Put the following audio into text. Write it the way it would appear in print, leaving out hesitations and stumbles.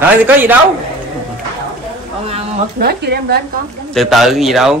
Thôi thì có gì đâu. Còn mực nữa chưa đem lên con. Từ từ gì đâu.